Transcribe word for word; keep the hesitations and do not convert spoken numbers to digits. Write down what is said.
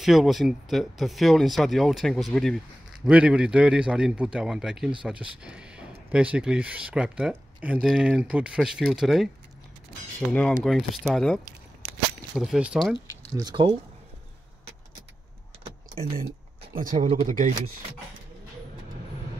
Fuel was in the, the fuel inside the old tank was really, really, really dirty, so I didn't put that one back in. So I just basically scrapped that and then put fresh fuel today. So now I'm going to start it up for the first time, and it's cold. And then let's have a look at the gauges.